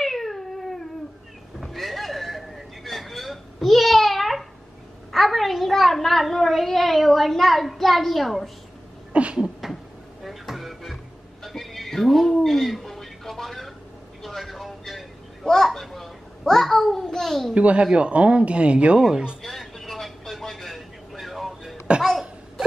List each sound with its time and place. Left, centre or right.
0.0 s cat: centre
1.6 s a sound: centre
5.1 s a child's voice: centre
9.1 s a sound: right
10.2 s a sound: centre
14.2 s vehicle: centre
15.4 s babbling: centre
17.6 s speech: right
19.4 s vehicle: centre